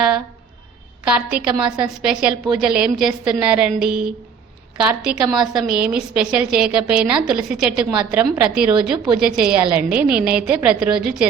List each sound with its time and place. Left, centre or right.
1.4 s a woman's voice: centre
8.7 s a woman's voice: centre
9.1 s a woman's voice: centre